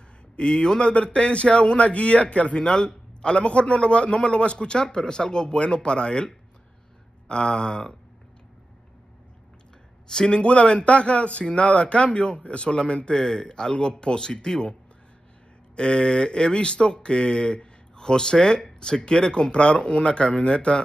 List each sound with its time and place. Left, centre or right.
0.4 s a man's voice: left
2.5 s a man's voice: left
10.0 s speech: left
10.4 s a man's voice: left
13.1 s speech: left
15.7 s a man's voice: left